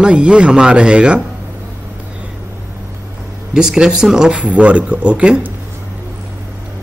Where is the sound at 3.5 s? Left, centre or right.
Centre.